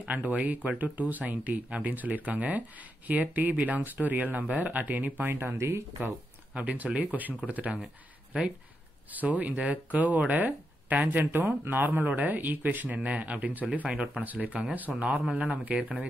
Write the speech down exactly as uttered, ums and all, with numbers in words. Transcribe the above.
And y equal to two sin t அப்படின்னு சொல்லியிருக்காங்க. Here t belongs to real number at any point on the curve அப்படின்னு சொல்லி question கொடுத்துட்டாங்க. Right, so இந்த கர்வோட டேஞ்சன்ட்டும் நார்மலோட equation என்ன அப்படின்னு சொல்லி ஃபைண்ட் அவுட் பண்ண சொல்லியிருக்காங்க. ஸோ நார்மல்னா நமக்கு ஏற்கனவே.